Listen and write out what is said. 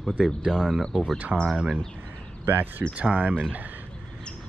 What they've done over time and back through time and